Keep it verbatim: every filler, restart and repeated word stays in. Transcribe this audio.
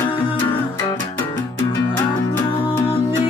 I'm the one.